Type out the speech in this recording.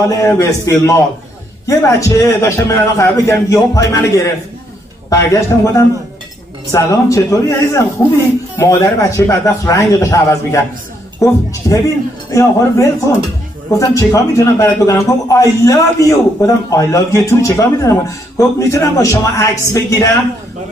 Westfield Mall. یه بچه داشتم می‌رفتم قرار بگیرم، یهو پای منو گرفت. برگشتم گفتم سلام، چطوری عزیزم، خوبی؟ مادر بچه بدبخت رنگ داشت عوض می‌کرد. گفت کوین، این آقا رو ول کن. گفتم چیکار می‌تونم برات بکنم؟ گفت I love you. گفتم I love you too. چیکار می‌تونم؟ گفت می‌تونم با شما عکس بگیرم؟